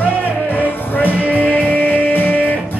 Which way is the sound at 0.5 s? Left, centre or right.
Left.